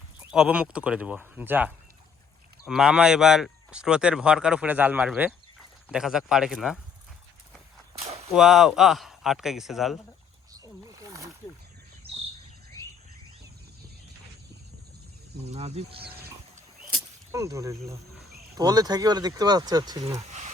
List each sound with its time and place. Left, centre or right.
0.2 s speech: centre
8.3 s speech: centre
10.8 s wild animals: centre
15.4 s speech: centre
17.3 s speech: centre
20.2 s a sound: centre